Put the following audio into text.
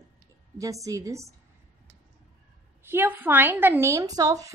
Just see this. Here find the names of